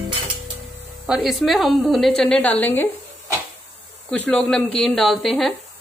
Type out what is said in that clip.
और इसमें हम भुने चने डालेंगे। कुछ लोग नमकीन डालते हैं।